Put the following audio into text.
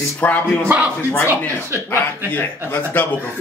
He's probably on Probably right now. Yeah, let's double confirm.